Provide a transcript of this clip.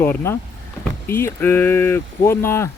Чорна. І кона.